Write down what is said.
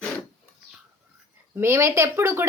మేమైతే ఎప్పుడు కూడా.